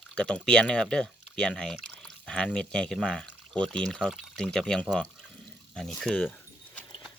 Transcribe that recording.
ก็ต้องเปลี่ยนนะครับเด้อเปลี่ยนให้อาหารเม็ดใหญ่ขึ้นมา โปรตีนเขาจึงจะเพียงพอ อันนี้คือ